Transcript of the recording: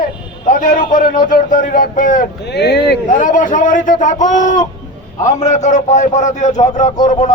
তাদের উপরে নজরদারি রাখবেন। তারা বাসা বাড়িতে থাকুক, আমরা কারো পায়ে পাড়া দিয়ে ঝগড়া করব না।